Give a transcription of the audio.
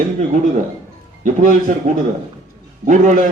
మీ గూడూరా? ఎప్పుడు వదిలేశారు గూడూరా? గూడూరు.